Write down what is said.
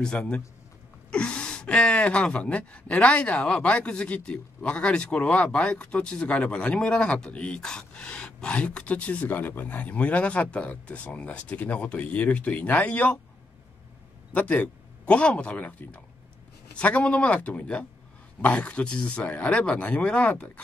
さんね。ファンファンね。ライダーはバイク好きっていう。若かりし頃はバイクと地図があれば何もいらなかった。いいか。バイクと地図があれば何もいらなかっただって、そんな素敵なこと言える人いないよ。だって、ご飯も食べなくていいんだもん。酒も飲まなくてもいいんだよ。バイクと地図さえあれば何もいらなかった。